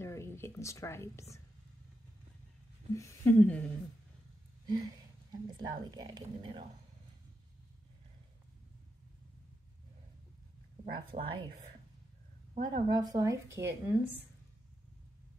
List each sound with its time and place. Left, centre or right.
0.0 s a sound: centre
2.9 s speech: centre
4.6 s a woman's voice: centre
11.0 s a woman's voice: centre
12.5 s a woman's voice: centre